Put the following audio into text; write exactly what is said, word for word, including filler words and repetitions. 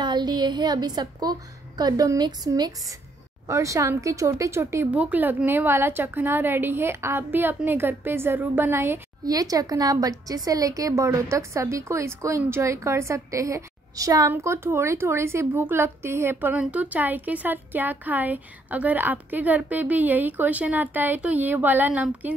डाल दिए हैं। अभी सबको कर दो मिक्स मिक्स। और शाम की छोटी छोटी भूख लगने वाला चखना रेडी है। आप भी अपने घर पे ज़रूर बनाइए। ये चखना बच्चे से लेके बड़ों तक सभी को इसको एंजॉय कर सकते हैं। शाम को थोड़ी थोड़ी सी भूख लगती है, परंतु चाय के साथ क्या खाए? अगर आपके घर पे भी यही क्वेश्चन आता है तो ये वाला नमकीन।